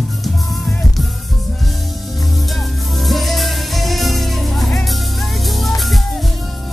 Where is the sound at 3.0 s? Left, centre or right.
Centre.